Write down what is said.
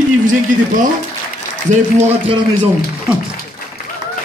Vous inquiétez pas, vous allez pouvoir rentrer à la maison.